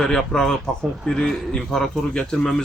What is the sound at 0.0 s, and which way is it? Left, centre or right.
Speech, centre.